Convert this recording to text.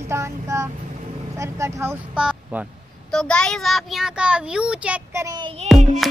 मुल्तान का circuit house park. तो guys आप यहाँ का व्यू चेक करें, ये है।